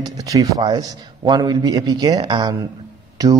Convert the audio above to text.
Three files. One will be APK and two